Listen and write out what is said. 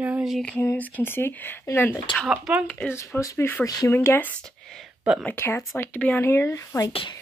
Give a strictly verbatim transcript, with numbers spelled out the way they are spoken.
As you can, can see. And then the top bunk is supposed to be for human guests, but my cats like to be on here. Like,